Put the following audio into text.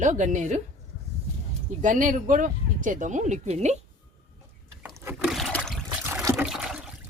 గన్నేరు, ఈ గన్నేరు కూడా ఇచ్చేద్దాము లిక్విడ్ని.